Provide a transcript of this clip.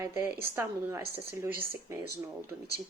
İstanbul Üniversitesi Lojistik mezunu olduğum için.